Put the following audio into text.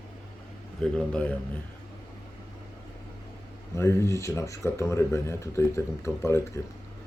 Wyglądają, nie? No i widzicie na przykład tą rybę, nie? Tutaj taką tą paletkę.